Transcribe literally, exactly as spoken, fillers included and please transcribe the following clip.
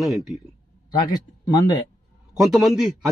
ఏంటి? రాకేష్ మందే. కొంతమంది.